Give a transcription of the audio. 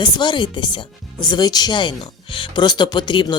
Не сваритися? Звичайно. Просто потрібно.